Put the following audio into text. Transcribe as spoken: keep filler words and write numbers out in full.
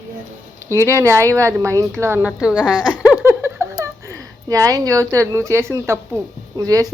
ఈడే న్యాయవాది మా ఇంట్లో అన్నట్టుగా న్యాయం చెబుతాడు. నువ్వు చేసిన తప్పు, నువ్వు చేసిన.